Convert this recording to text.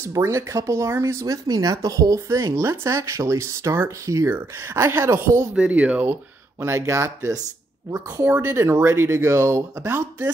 Bring a couple armies with me, not the whole thing. Let's actually start here. I had a whole video when I got this recorded and ready to go about this.